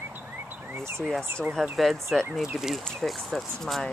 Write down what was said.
And you see I still have beds that need to be fixed. That's my